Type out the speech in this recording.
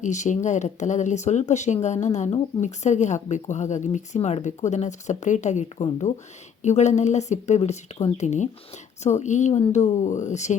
ಈ ಶೇಂಗಾ ಇರುತ್ತಲ್ಲ, ಅದರಲ್ಲಿ ಸ್ವಲ್ಪ ಶೇಂಗಾನ ನಾನು ಮಿಕ್ಸರ್ಗೆ ಹಾಕಬೇಕು, ಹಾಗಾಗಿ ಮಿಕ್ಸಿ ಮಾಡಬೇಕು. ಅದನ್ನು ಸಪ್ರೇಟಾಗಿ ಇಟ್ಕೊಂಡು ಇವುಗಳನ್ನೆಲ್ಲ ಸಿಪ್ಪೆ ಬಿಡಿಸಿಟ್ಕೊತೀನಿ. ಸೊ ಈ ಒಂದು.